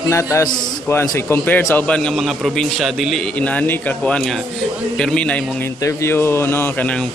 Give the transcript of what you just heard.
Not as kuan say compared sa uban nga mga probinsya, dili inani ka kuan nga pirmi na imong interview, no, kanang.